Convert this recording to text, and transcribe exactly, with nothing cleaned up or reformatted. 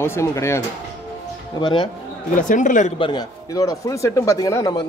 அவசியமும் கிடையாது. இது பாருங்க, இதில் சென்டரில் இருக்குது பாருங்க. இதோட ஃபுல் செட்டும் பார்த்தீங்கன்னா நம்ம.